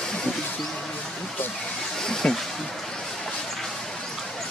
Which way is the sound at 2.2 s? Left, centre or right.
Left.